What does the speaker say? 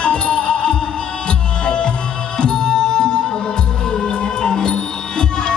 ใคร ขอบคุณพี่ลีนะคะ